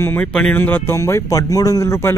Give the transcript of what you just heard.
1290, 1300 రూపాయలు.